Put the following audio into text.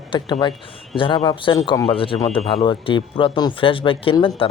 প্রত্যেকটা বাইক যারা ভাবছেন কম বাজেটের মধ্যে ভালো একটি পুরাতন ফ্রেশ বাইক কিনবেন, তারা।